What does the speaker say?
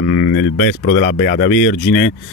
il Vespro della Beata Vergine.